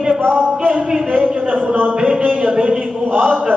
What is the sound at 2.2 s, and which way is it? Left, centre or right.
A man's voice, right.